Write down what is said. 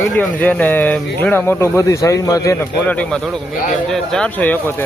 Medium છે ને ઝીણા મોટું બધી સાઈઝમાં છે ને ક્વોલિટીમાં થોડુંક મીડિયમ છે. 471.